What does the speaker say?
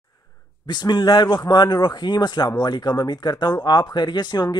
बिस्मिल्लाहिर्रहमानिर्रहीम। अस्सलाम वालेकुम। उम्मीद करता हूँ आप खैरियत से होंगे।